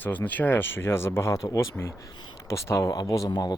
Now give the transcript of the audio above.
Це означає, що я забагато осмій поставив або замало.